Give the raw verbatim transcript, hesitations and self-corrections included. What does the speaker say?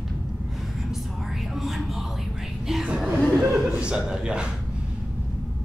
I'm sorry, I'm on Molly right now. You said that, yeah.